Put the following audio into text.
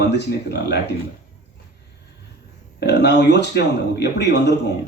வந்துச்சுன்னே தெரியல லாட்டினில். நான் யோசிச்சுட்டே வந்தேன், எப்படி வந்திருக்கும்.